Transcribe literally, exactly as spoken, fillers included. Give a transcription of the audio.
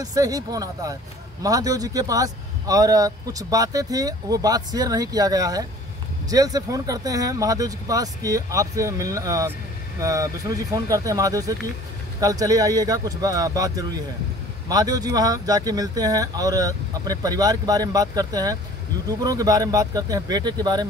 से ही फोन आता है महादेव जी के पास और कुछ बातें थी, वो बात शेयर नहीं किया गया है। जेल से फ़ोन करते हैं महादेव जी के पास कि आपसे मिलना, विष्णु जी फ़ोन करते हैं महादेव से कि कल चले आइएगा, कुछ बा, बात ज़रूरी है। महादेव जी वहाँ जाके मिलते हैं और अपने परिवार के बारे में बात करते हैं, यूट्यूबरों के बारे में बात करते हैं, बेटे के बारे में।